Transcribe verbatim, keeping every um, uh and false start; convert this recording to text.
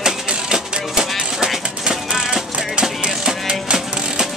Clean and big real fat. Right. Tomorrow turns to yesterday.